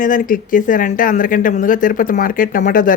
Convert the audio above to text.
దాన్ని క్లిక్ చేశారంటే అందరికంటే ముందుగా తిరుపతి మార్కెట్ టమాటా ధర.